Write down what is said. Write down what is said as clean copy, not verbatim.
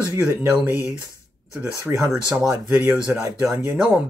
Those of you that know me through the 300 some odd videos that I've done, you know I'm